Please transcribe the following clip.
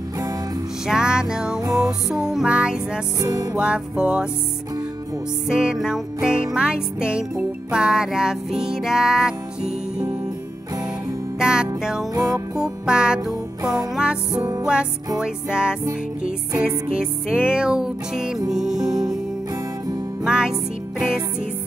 Já não ouço mais a sua voz. Você não tem mais tempo para vir aqui. Tá tão ocupado com as suas coisas que se esqueceu de mim. Mas se precisar.